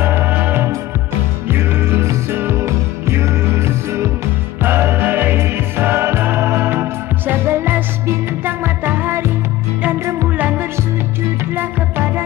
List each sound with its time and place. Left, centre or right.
0.0 s music: right